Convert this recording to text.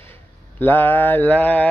La la.